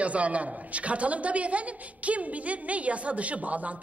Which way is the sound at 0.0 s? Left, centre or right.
Right.